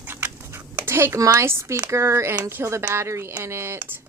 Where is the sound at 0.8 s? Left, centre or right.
Right.